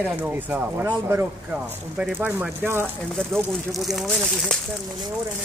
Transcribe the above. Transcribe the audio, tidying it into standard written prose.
Erano un albero qua, un peri 'i parma ddà, e dopu non ci putiamu veniri cu certello né ora né